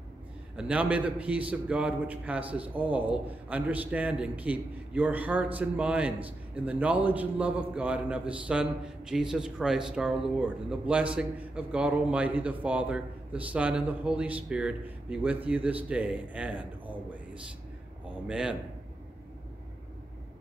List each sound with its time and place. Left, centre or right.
0.6 s a man's voice: centre